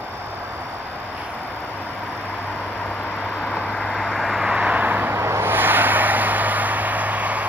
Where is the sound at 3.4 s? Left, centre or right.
Centre.